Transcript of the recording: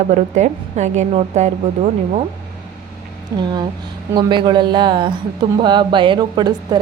ಬರುತ್ತೆ. ಹಾಗೆ ನೋಡ್ತಾ ಇರ್ಬೋದು ನೀವು, ಗೊಂಬೆಗಳೆಲ್ಲ ತುಂಬ ಭಯನೂ ಪಡಿಸ್ತಾರೆ.